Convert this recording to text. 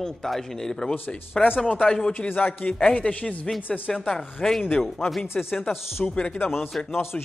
Montagem nele para vocês. Para essa montagem eu vou utilizar aqui RTX 2060 Rendel, uma 2060 Super aqui da Mancer, nosso